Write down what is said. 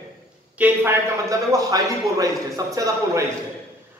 के इनफाइनाइट का मतलब है वो हाईली पोलराइज्ड है, सबसे ज्यादा पोलराइज्ड है।